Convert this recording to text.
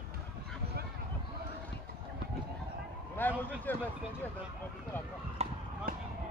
N-ai văzut ce meserie de.